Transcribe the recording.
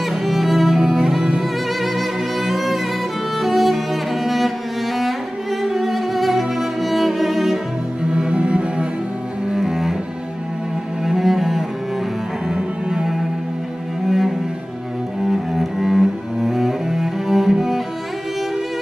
(no speech)